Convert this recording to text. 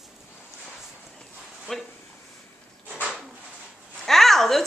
What? Ow! Those.